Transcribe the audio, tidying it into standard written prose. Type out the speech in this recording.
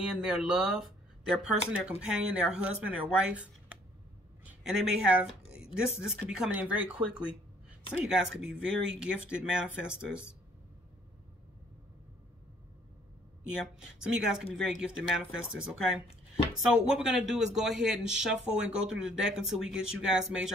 In their love, their person, their companion, their husband, their wife. And they may have, this could be coming in very quickly. Some of you guys could be very gifted manifestors. Yeah, some of you guys could be very gifted manifestors, okay? So what we're going to do is go ahead and shuffle and go through the deck until we get you guys major.